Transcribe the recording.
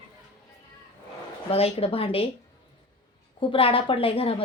बघा इकडं भांडे, खूप राडा पडलाय घरामध्ये.